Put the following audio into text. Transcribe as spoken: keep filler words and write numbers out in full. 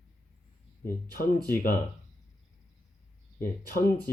예, 천지가 예, 천지.